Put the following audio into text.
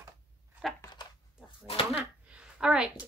Yeah, definitely on that. All right.